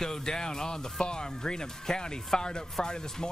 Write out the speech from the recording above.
Go down on the farm. Greenup County fired up Friday this morning.